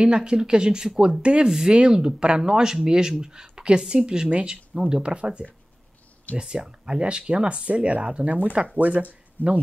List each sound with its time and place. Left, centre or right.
0.0 s speech: centre
9.4 s speech: left